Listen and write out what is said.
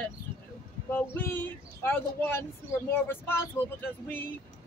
To do. But we are the ones who are more responsible because we